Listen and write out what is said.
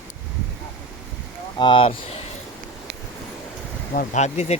আর আমার ভাগ্নি যে।